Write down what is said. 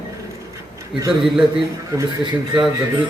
इतर जिल्ह्यातील पोलीस स्टेशनचा जबरी.